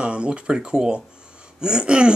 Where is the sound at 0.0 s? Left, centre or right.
Right.